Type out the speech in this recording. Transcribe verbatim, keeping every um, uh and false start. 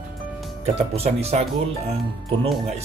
Katapusan isagol ang tuno nga.